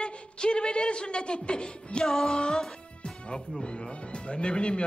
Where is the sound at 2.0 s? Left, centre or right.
Centre.